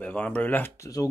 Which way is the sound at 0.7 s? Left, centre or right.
Left.